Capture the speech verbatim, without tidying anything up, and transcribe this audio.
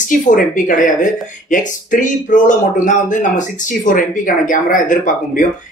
Sixty four MP கிடையாது. X three ப்ரோல மட்டும்தான் வந்து நம்ம சிக்ஸ்டி ஃபோர் எம்பிக்கான கேமரா எதிர்பார்க்க முடியும்.